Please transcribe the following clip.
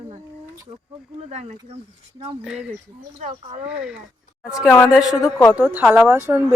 চোখ ফোখগুলো দেখ না কিরম কিরম হয়ে গেছে, মুখ দাও কালো হয়ে গেছে। আজকে আমাদের শুধু কত থালা বাসন।